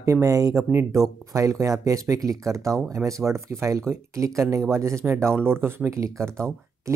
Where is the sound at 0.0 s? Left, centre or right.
Right.